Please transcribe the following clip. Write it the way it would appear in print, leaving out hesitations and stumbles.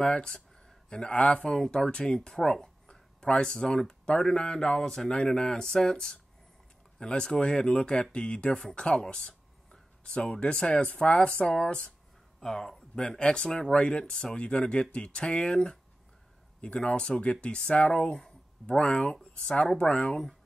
Max and the iPhone 13 Pro. Price is only $39.99. And let's go ahead and look at the different colors. So this has 5 stars, been excellent rated. So you're going to get the tan. You can also get the saddle brown.